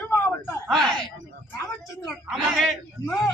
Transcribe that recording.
மாவட்ட ராமச்சந்திரன். ஆமாங்க. என்ன?